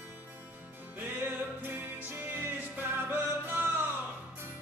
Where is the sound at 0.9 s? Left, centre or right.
Right.